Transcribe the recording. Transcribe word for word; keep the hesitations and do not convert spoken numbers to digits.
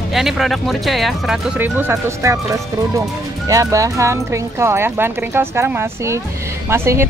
Ya, ini produk Murce ya, seratus ribu satu setel plus kerudung. Ya, bahan crinkle ya. Bahan crinkle sekarang masih masih hit.